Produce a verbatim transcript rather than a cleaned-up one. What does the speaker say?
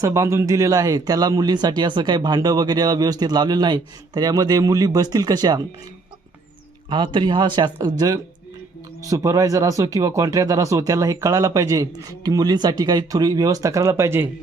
असं बांधून दिलेलं आहे, त्याला मुलींसाठी असं काही भांडं वगैरे व्यवस्थित लावलेलं नाही. तर यामध्ये मुली बसतील कशा? हा तरी हा शास जर सुपरवायझर असो किंवा कॉन्ट्रॅक्टदार असो, त्याला हे कळायला पाहिजे की मुलींसाठी काही थोडी व्यवस्था करायला पाहिजे.